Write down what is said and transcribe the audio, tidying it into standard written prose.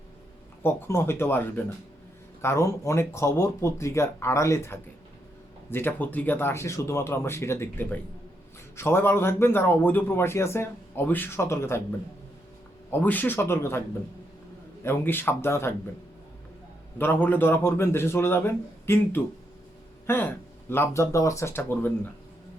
কখনো হয়তো আসবে না, কারণ অনেক খবর পত্রিকার আড়ালে থাকে, যেটা পত্রিকাতে আসে শুধুমাত্র আমরা সেটা দেখতে পাই। সবাই ভালো থাকবেন। যারা অবৈধ প্রবাসী আছে অবশ্যই সতর্ক থাকবেন, অবশ্যই সতর্ক থাকবেন এবং কি সাবধানে থাকবেন। ধরা পড়লে ধরা পড়বেন, দেশে চলে যাবেন, কিন্তু হ্যাঁ, লাভজাপ দেওয়ার চেষ্টা করবেন না।